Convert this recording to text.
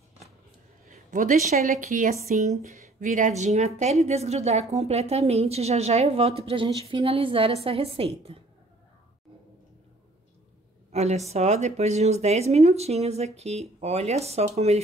Vou deixar ele aqui assim, viradinho, até ele desgrudar completamente. Já já eu volto pra gente finalizar essa receita. Olha só, depois de uns 10 minutinhos aqui, olha só como ele